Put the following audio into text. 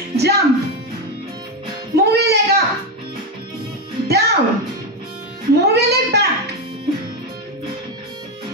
Jump. Move your leg up. Down. Move your leg back.